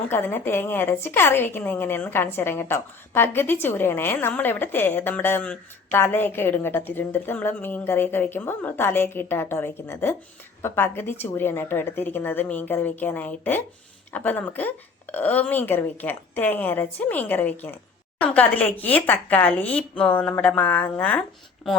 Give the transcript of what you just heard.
നമുക്കതിനെ തേങ്ങ അരച്ച് കറി വെക്കുന്നത് എങ്ങനെയെന്ന് കാണിച്ചു തരാം കേട്ടോ. പകുതി ചൂരയാണേ. നമ്മളിവിടെ നമ്മുടെ തലയൊക്കെ ഇടും കേട്ടോ. തിരുവനന്തപുരത്ത് നമ്മൾ മീൻ കറിയൊക്കെ വെക്കുമ്പോൾ നമ്മൾ തലയൊക്കെ ഇട്ടാട്ടോ വെക്കുന്നത്. അപ്പോൾ പകുതി ചൂരയാണ് കേട്ടോ എടുത്തിരിക്കുന്നത് മീൻ കറി വെക്കാനായിട്ട്. അപ്പോൾ നമുക്ക് മീൻ കറി വെക്കാം, തേങ്ങ അരച്ച് മീൻ കറി വെക്കാൻ. നമുക്കതിലേക്ക് തക്കാളി, നമ്മുടെ മാങ്ങ,